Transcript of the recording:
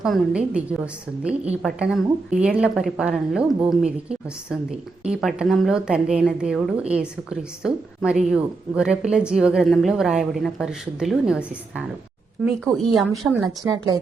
నుండి దిగి వస్తుంది. ఈ పట్టణము వెయ్యేండ్ల పరిపాలనలో భూమి మీదికి వస్తుంది. ఈ పట్టణంలో తండ్రి అయిన దేవుడు, యేసుక్రీస్తు మరియు గొర్రెపిల్ల జీవగ్రంథంలో వ్రాయబడిన పరిశుద్ధులు నివసిస్తారు. మీకు ఈ అంశం నచ్చినట్లయితే.